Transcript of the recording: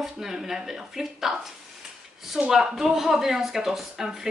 Nu när vi har flyttat. Så då har vi önskat oss en